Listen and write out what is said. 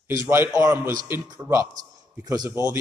His right arm was incorrupt because of all the